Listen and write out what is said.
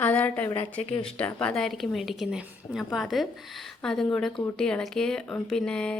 അതാട്ടോ ഇവിടെ അച്ഛയ്ക്കും ഇഷ്ടം. അപ്പോൾ അതായിരിക്കും മേടിക്കുന്നത്. അപ്പോൾ അതും കൂടെ കൂട്ടി ഇളക്കി പിന്നെ.